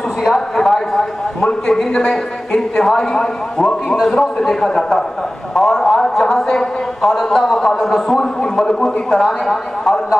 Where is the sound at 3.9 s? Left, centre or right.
Centre.